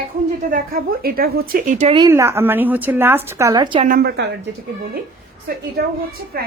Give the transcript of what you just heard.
এখন যেটা দেখাবো এটা হচ্ছে এটারই মানে হচ্ছে last colour, 4 number colour যেটাকে বলি। সো এটাও হচ্ছে।